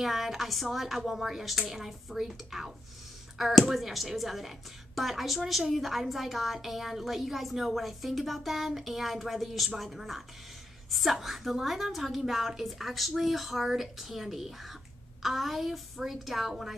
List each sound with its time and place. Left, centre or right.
0.0 s speech: centre